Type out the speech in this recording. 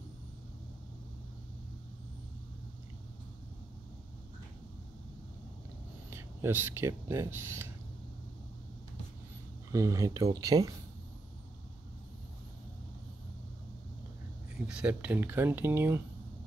Just skip this. Hit OK. Accept and continue.